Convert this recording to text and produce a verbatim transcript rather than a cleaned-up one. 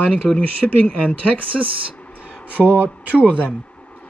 Including shipping and taxes for two of them.